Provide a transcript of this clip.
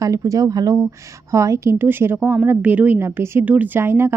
কালী পূজাও ভালো হয়, কিন্তু সেরকম আমরা বেরোই না, বেশি দূর যাই না।